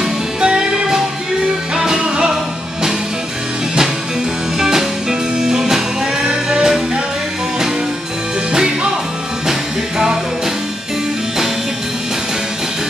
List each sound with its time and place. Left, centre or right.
0.4 s music: right
2.0 s music: right
4.6 s music: centre
9.5 s music: centre